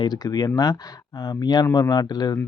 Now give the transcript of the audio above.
இருக்குது. ஏன்னா மியான்மர் நாட்டிலிருந்து.